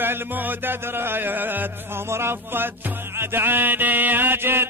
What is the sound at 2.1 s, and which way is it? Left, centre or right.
Music, right.